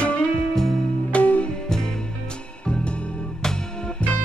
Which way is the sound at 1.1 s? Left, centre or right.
Left.